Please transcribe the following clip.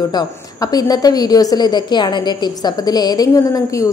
കേട്ടോ. അപ്പോൾ ഇന്നത്തെ വീഡിയോസിൽ ഇതൊക്കെയാണ് എന്റെ ടിപ്സ്. അപ്പോൾ ഇതിൽ ഏതെങ്കിലും ഒന്ന് നിങ്ങൾക്ക് യൂസ്